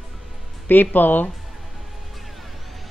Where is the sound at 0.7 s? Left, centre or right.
Left.